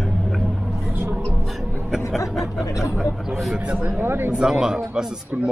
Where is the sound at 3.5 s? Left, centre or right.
Right.